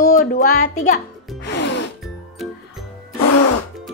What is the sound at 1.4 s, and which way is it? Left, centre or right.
Music, left.